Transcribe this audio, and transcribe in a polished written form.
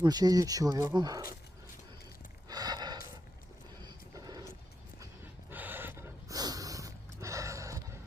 을 씌워주시고요.